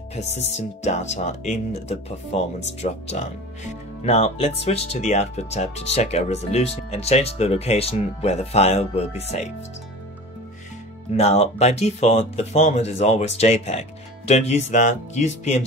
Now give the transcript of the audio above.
Persistent Data in the Performance dropdown. Now let's switch to the Output tab to check our resolution and change the location where the file will be saved. Now, by default, the format is always JPEG. Don't use that, use PNG.